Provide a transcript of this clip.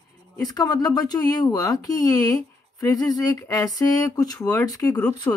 इसका मतलब बच्चों ये हुआ कि ये फ्रेजेस एक ऐसे कुछ वर्ड्स के ग्रुप्स।